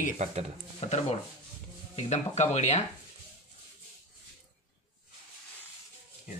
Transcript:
पत्थर। पत्थर बोर्ड एकदम पक्का पकड़िया।